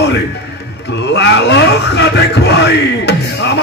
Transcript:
লালসা দেখুৱাই।